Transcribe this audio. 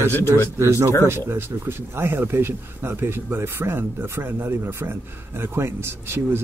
Into it, There's no question. There's no question. I had a patient, not a patient, but a friend, not even a friend, an acquaintance. She was